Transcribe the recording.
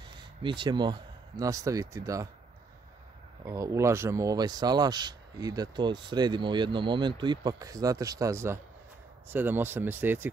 Mi ćemo nastaviti da ulažemo u ovaj salaš i da to sredimo u jednom momentu. Ipak, znate šta, za 7-8 meseci.